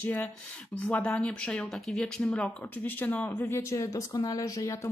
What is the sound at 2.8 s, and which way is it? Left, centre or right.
Speech, left.